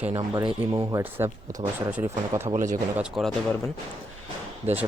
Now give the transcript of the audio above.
সেই নাম্বারে imo, WhatsApp অথবা সরাসরি ফোনে কথা বলে যে কোনো কাজ করাতে পারবেন। দেশে।